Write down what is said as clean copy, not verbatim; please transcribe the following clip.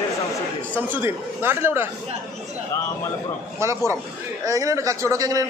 സംസുദ്ദീൻ. നാട്ടിലെവിടെ? മലപ്പുറം. മലപ്പുറം. എങ്ങനെയുണ്ട് കച്ചവടമൊക്കെ? എങ്ങനെയുണ്ട്?